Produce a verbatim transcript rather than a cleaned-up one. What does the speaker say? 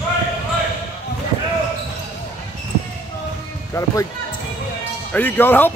Gotta play. There you go. Help.